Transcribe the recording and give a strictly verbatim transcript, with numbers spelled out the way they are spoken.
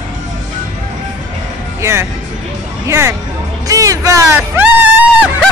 Yeah. Yeah. Jesus!